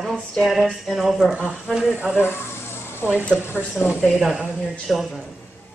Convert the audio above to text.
Status, and over 100 other points of personal data on your children.